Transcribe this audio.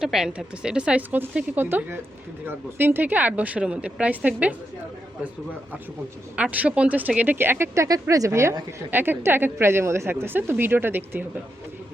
একটা প্যান্ট থাকতেছে। এটা সাইজ কত থেকে কত? 3 থেকে 8 বছর। 3 থেকে 8 বছরের মধ্যে। প্রাইস থাকবে? প্রাইস পড়বে 850। 850 টাকা। এটা কি এক একটা এক এক প্রাইজে ভাইয়া? হ্যাঁ, এক একটা। এক একটা এক এক প্রাইজের মধ্যে থাকতেছে। তো ভিডিওটা দেখতেই হবে।